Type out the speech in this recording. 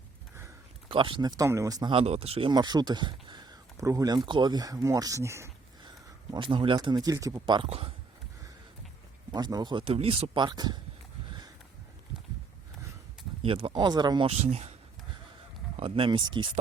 Також не втомлюємось нагадувати, що є маршрути прогулянкові в Моршині. Можна гуляти не тільки по парку. Можна виходити в ліс у парк. Є два озера в Моршині. Одне міський став.